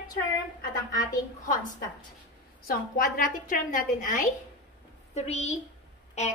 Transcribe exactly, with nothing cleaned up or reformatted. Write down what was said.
Term at ang ating constant. So, ang quadratic term natin ay three.